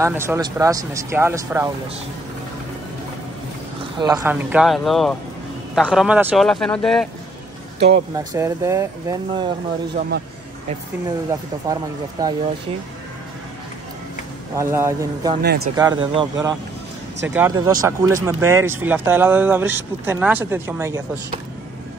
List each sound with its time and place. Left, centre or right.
0.0 s speech: centre
4.0 s speech: centre
8.2 s speech: centre
9.9 s speech: right
11.1 s speech: centre
14.6 s speech: centre
15.4 s speech: right
15.7 s speech: centre